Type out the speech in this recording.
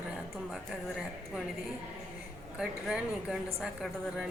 ತುಂಬಕ್ಕಾಗದ್ರೆ ಯಾಕೆ ತೊಗೊಂಡಿದ್ದಿ? ಕಟ್ರೆ ನೀ ಗಂಡಸ, ಕಟ್ಟಿದ್ರೆ.